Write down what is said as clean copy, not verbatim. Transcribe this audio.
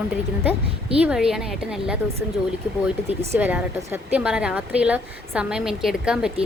കൊണ്ടിരിക്കുന്നത്. ഈ വഴിയാണ് ഏട്ടൻ എല്ലാ ദിവസവും ജോലിക്ക് പോയിട്ട് തിരിച്ച് വരാറ് കേട്ടോ. സത്യം പറഞ്ഞാൽ രാത്രിയുള്ള സമയം എനിക്ക് എടുക്കാൻ പറ്റിയില്ല.